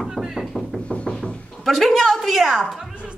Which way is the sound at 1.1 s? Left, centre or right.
Centre.